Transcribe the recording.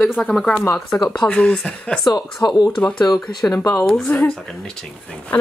Looks like I'm a grandma because I got puzzles, socks, hot water bottle, cushion and bowls. It's like a knitting thing. And